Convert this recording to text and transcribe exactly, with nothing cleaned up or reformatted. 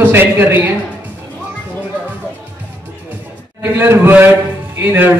Send कर रही हैं। Particular word in her.